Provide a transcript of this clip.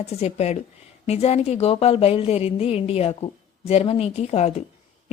చెప్పాడు. నిజానికి గోపాల్ బయలుదేరింది ఇండియాకు, జర్మనీకి కాదు.